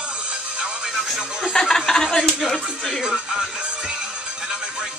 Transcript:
I don't even know what to do.